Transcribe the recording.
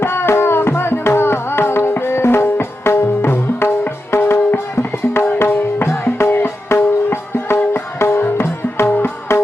તારા મનમાં.